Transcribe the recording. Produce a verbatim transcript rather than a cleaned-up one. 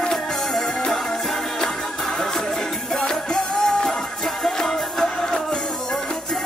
I said you wanna go, go, go.